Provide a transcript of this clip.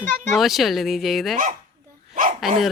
മോശമല്ലേ നീ ചെയ്തേ? അതിന്.